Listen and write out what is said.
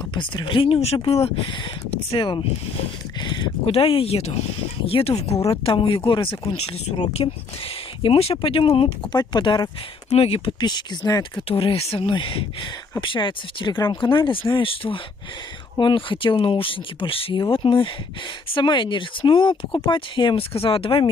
Поздравлений уже было. В целом, куда я еду? Еду в город, там у Егора закончились уроки. И мы сейчас пойдем ему покупать подарок. Многие подписчики знают, которые со мной общаются в телеграм-канале, знают, что он хотел наушники большие. Вот мы... Сама я не рискнула покупать. Я ему сказала, давай.